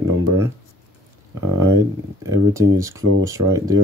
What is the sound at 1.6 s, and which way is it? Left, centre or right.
Speech, centre.